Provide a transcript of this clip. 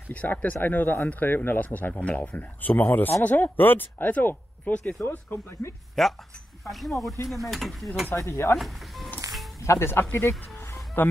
Ich sage das eine oder andere und dann lassen wir es einfach mal laufen. So machen wir das. Machen wir so? Gut. Also, los geht's los, kommt gleich mit. Ja. Ich fange immer routinemäßig dieser Seite hier an. Ich habe das abgedeckt,